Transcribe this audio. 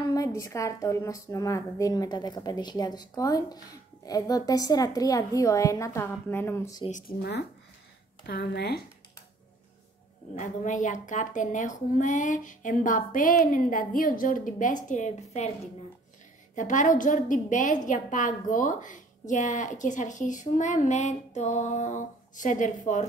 Discard όλη μας την ομάδα. Δίνουμε τα 15.000 coin. Εδώ 4-3-2-1, το αγαπημένο μου σύστημα. Πάμε. Να δούμε για captain έχουμε Mbappé 92, Jordi Best και Ferdinand. Θα πάρω Jordi Best για πάγκο και θα αρχίσουμε με το center.